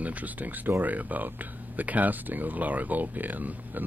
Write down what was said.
An interesting story about the casting of Lauri Volpi and